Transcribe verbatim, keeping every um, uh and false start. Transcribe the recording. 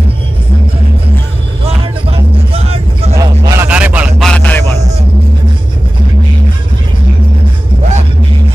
બાળક, અરે બાળક, બાળક, અરે બાળક.